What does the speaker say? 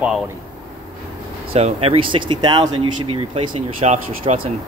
Quality. So every 60,000 you should be replacing your shocks or struts and